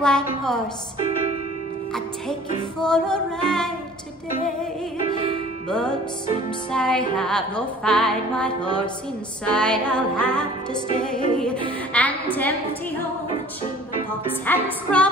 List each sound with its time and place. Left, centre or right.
0.0 s music: centre
2.8 s music: centre
5.7 s music: centre
11.9 s a woman's voice: centre
14.4 s music: centre